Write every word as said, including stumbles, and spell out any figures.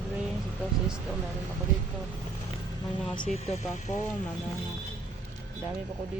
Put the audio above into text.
Drinks, ito, sisto, meron pa ko dito. May mga sito pa ako, may mga dami pa ko dito.